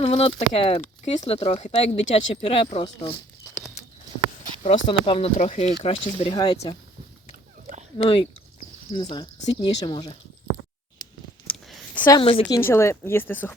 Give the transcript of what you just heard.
Воно таке кисле трохи, так як дитяче пюре просто. Просто, напевно, трохи краще зберігається. Ну і не знаю, ситніше може. Все, ми закінчили їсти.